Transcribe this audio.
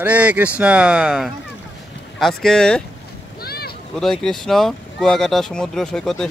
হরে কৃষ্ণ। আজকে উদয় কৃষ্ণ কুয়াকাটা সমুদ্র সৈকতে।